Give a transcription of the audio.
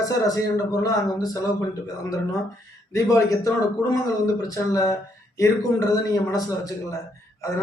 ரசிகன்ற பொருளை அங்கே வந்து செலவு பண்ணிட்டு வந்துடணும். தீபாவளிக்கு எத்தனோட குடும்பங்கள் வந்து பிரச்சனையில் இருக்குன்றதை நீங்கள் மனசில் வச்சுக்கல. அதனால்.